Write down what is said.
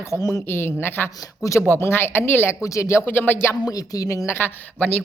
ของมึงเองนะคะ กูจะบอกมึงให้ อันนี้แหละ เดี๋ยวกูจะมาย้ำมึงอีกทีหนึ่งนะคะ วันนี้